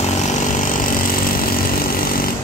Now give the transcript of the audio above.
(no speech)